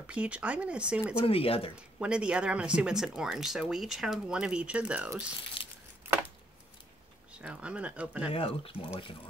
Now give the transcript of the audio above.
Peach. I'm going to assume it's one of the other. One of the other. I'm going to assume it's an orange. So we each have one of each of those. So I'm going to open up. Yeah, it looks more like an orange.